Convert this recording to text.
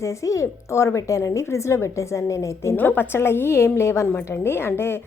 చేసి ఊరబెట్టానండి, ఫ్రిడ్జ్లో పెట్టేశాను నేనైతే. ఇంట్లో పచ్చళ్ళు అయ్యి ఏం లేవన్నమాట అండి. అంటే